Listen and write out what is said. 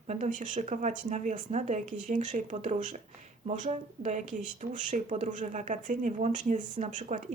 Będą się szykować na wiosnę do jakiejś większej podróży. Może do jakiejś dłuższej podróży wakacyjnej, włącznie z na przykład.